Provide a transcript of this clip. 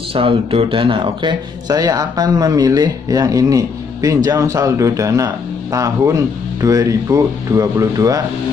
Saldo dana. Oke, saya akan memilih yang ini, pinjam saldo dana tahun 2022.